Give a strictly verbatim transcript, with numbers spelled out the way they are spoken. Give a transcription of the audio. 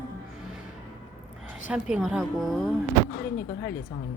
샴핑을 하고 클리닉을 할 예정입니다.